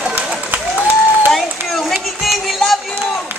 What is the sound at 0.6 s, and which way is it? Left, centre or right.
Applause, centre.